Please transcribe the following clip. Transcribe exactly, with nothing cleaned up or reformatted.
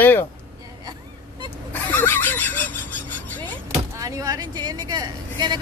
ඒවා. මේ අනිවාර්යෙන් චේන් එක ගැන.